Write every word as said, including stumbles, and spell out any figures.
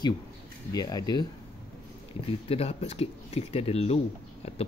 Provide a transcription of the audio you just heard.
Q. Dia ada, kita, kita dapat sikit. Okay, kita ada low atau.